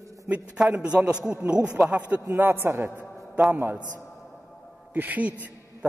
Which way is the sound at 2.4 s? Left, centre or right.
Right.